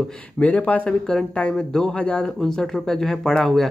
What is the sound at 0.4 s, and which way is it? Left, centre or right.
Speech, left.